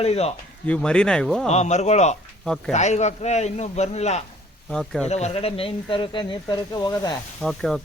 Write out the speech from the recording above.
ಇದು. ಇವು ಮರಿನಾ ಇವು? ಮರುಗಳು. ತಾಯಿಗೆ ಹಾಕ್ರೆ ಇನ್ನೂ ಬರ್ಲಿಲ್ಲ. ಎಲ್ಲ ಹೊರಗಡೆ ಮೇನ್ ತರೋಕೆ, ನೀರ್ ತರೋಕೆ ಹೋಗದೆ. ಓಕೆ.